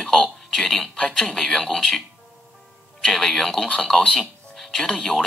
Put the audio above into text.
后决定派这位员工去。这位员工很高兴，觉得有了。